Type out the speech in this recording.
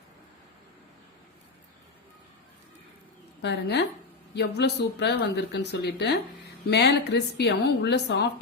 பாருங்க எவ்வளோ சூப்பராக வந்திருக்குன்னு சொல்லிட்டு, மேலே கிறிஸ்பியாகவும் உள்ள சாஃப்ட்.